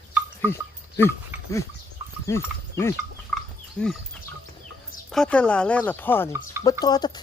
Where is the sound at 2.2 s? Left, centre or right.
Centre.